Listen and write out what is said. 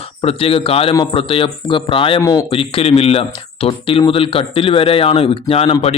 പ്രത്യേക കാലമോ പ്രത്യേക പ്രായമോ ഒരിക്കലുമില്ല. തൊട്ടിൽ മുതൽ കട്ടിൽ വരെയാണ് വിജ്ഞാനം.